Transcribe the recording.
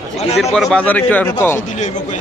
ঈদের পর বাজার একটু এখন কম।